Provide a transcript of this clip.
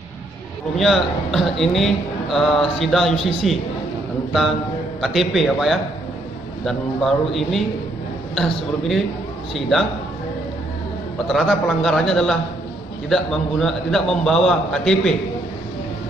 Sebelumnya ini sidang UCC tentang KTP ya Pak ya. Dan baru ini sebelum ini sidang rata-rata pelanggarannya adalah tidak membawa KTP.